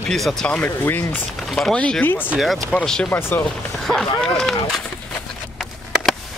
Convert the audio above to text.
Piece atomic wings. 20 piece? Yeah, it's about to shit myself.